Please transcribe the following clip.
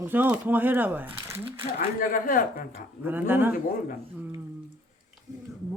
동생하고 통화해라 왜. 아니 내가 해야 할까. 안 한다나? 누군지 모른다.